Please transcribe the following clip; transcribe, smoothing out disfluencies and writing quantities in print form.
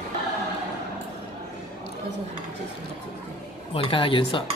哇，你看它颜色。